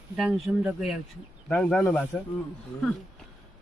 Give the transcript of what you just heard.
दाङसम्म त गएको छु। दाङ जानु भएको छ?